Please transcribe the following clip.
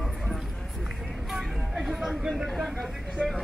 Έχετε αν πέντε τάκα, δεν ξέρω.